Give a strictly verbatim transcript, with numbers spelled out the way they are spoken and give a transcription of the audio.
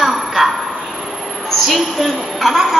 岡、終点金沢。